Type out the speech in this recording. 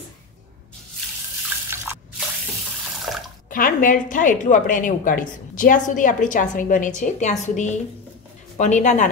ખાંડ મેલ્ટ થાય એટલું આપણે એને ઉકાળીશું. જ્યાં સુધી આપણી ચાસણી બને છે ત્યાં સુધી પનીરના નાના